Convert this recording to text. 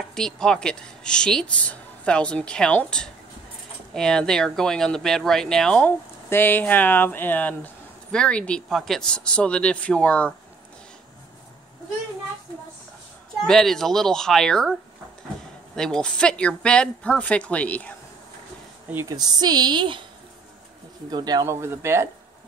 Deep pocket sheets, 1,000 count, and they are going on the bed right now. They have an very deep pockets so that if your bed is a little higher, they will fit your bed perfectly. And you can see, you can go down over the bed.